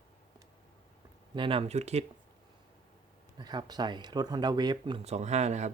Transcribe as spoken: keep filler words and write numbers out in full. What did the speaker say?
แนะนำชุด kit นะครับใส่รถ Honda Wave หนึ่งสองห้า นะครับ